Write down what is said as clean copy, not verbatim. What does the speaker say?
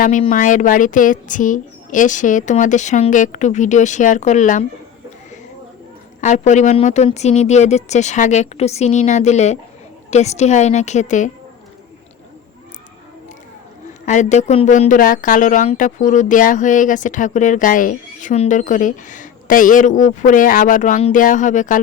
আমি মায়ের বাড়িতে এসেছি, এসে তোমাদের সঙ্গে একটু ভিডিও শেয়ার করলাম। আর পরিমাণ মতন চিনি দিয়ে দিচ্ছে, শাকে একটু চিনি না দিলে টেস্টি হয় না খেতে। আর দেখুন বন্ধুরা, কালো রংটা পুরো দেয়া হয়ে গেছে ঠাকুরের গায়ে সুন্দর করে, তাই এর উপরে আবার রং দেওয়া হবে কালো।